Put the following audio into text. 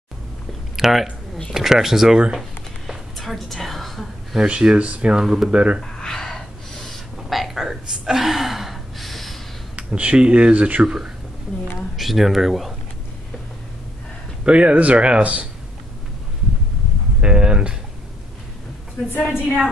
All right, contraction's over. It's hard to tell. There she is, feeling a little bit better. My back hurts. And she is a trooper. Yeah. She's doing very well. But yeah, this is our house. And it's been 17 hours.